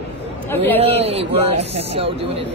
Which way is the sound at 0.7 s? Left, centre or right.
Centre.